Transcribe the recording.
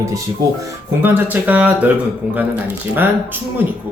되시고, 공간 자체가 넓은 공간은 아니지만 충분히